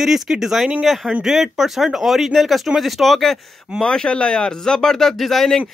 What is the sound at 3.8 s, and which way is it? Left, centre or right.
Speech, left.